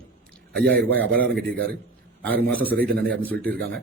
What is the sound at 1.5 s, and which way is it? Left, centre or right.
Speech, right.